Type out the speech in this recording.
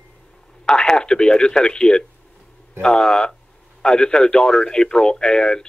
I have to be. I just had a kid. Yeah. I just had a daughter in April, and